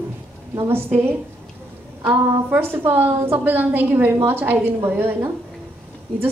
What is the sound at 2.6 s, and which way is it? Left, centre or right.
A woman's voice, right.